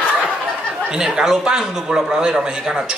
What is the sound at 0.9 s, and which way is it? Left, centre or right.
Speech, centre.